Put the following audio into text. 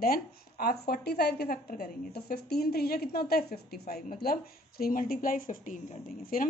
Then आप 45 के factor करेंगे तो 15 3 जो कितना होता है 55, मतलब 3 मल्टीप्लाई 15 कर देंगे। फिर हम